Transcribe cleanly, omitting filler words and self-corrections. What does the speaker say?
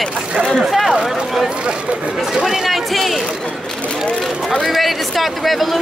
So, it's 2019. Are we ready to start the revolution?